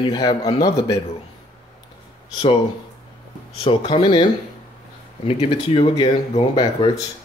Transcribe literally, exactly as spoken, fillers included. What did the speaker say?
You have another bedroom. So, so coming in, let me give it to you again, going backwards.